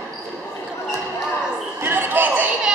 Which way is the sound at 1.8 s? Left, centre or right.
Right.